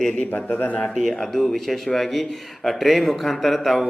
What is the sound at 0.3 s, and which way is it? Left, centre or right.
Speech, left.